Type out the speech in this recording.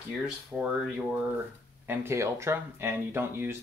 Gears for your MKUltra and you don't use